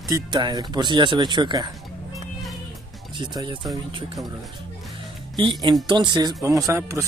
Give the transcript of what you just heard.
Tita, que por si ya se ve chueca. Sí está, ya está bien chueca, brother. Y entonces vamos a proceder.